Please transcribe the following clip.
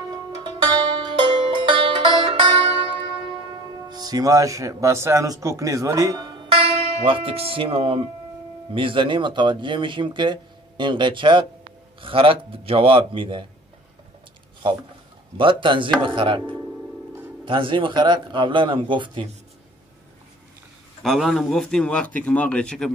سیماش بسته، هنوز کوک نیست، ولی وقتی که سیم ما می‌زنیم متوجه می‌شیم که این قیچک خرک جواب می‌ده. خب، بعد تنظیم خرک. تنظیم خرک قبلا هم گفتیم، قبلا هم گفتیم وقتی که ما قیچک.